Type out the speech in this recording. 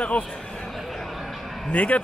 Darauf. Negativ.